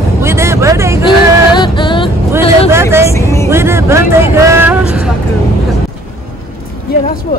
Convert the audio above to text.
With the birthday girl. With the birthday girl. Yeah, that's what.